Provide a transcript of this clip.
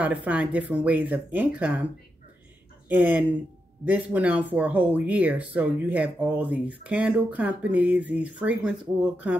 To find different ways of income. And this went on for a whole year. So you have all these candle companies, these fragrance oil companies.